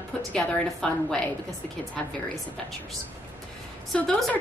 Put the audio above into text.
Put together in a fun way because the kids have various adventures. So those are